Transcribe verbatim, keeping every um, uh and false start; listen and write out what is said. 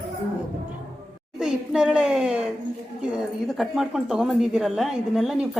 ಇದು ಹಿಪ್ಪನೇರಳೆ ಇದು ಕಟ್ ಮಾಡ್ಕೊಂಡು ತೊಗೊಂಬಂದಿದ್ದೀರಲ್ಲ, ಇದನ್ನೆಲ್ಲ ನೀವು.